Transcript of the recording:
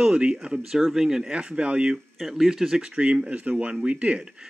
Of observing an F value at least as extreme as the one we did.